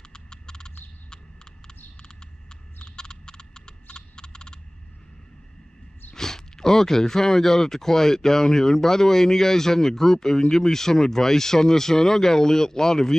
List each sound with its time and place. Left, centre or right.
0.1 s frog: left
2.8 s frog: left
3.8 s typing: left
6.1 s speech: centre